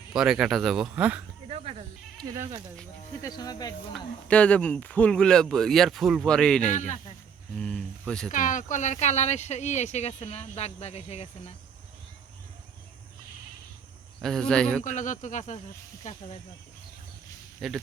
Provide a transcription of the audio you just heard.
পরে কাটা যাবো। হ্যাঁ, এটাও কাটা যাবে, এটাও কাটা যাবে। শীতের সময় ব্যাটবো না। তো ওই যে ফুলগুলো ইয়ার ফুল পরেই নেই। না থাকে। পয়সা তো। কলার কালার এসে এসে গেছে না, দাগ দাগ এসে গেছে না। আচ্ছা যাই হোক, কলা যত কাঁচা কাঁচা যায় তত। এটা।